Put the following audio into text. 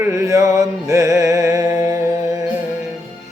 흘렸네.